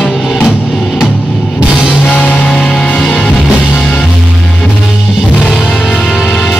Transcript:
(no speech)